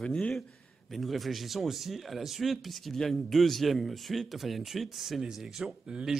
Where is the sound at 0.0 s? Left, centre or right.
Left.